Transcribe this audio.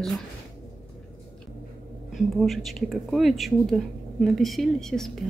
Божечки, какое чудо! Набесились и спят.